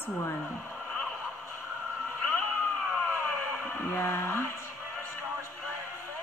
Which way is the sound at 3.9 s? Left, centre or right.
Left.